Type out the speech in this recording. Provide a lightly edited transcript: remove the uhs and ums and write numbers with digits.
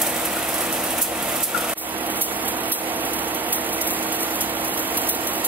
(no speech)